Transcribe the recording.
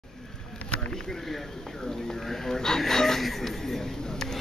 He's going to be on with Charlie, or I think.